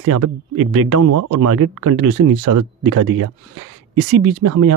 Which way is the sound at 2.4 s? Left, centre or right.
Right.